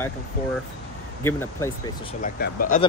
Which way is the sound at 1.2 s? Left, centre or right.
Centre.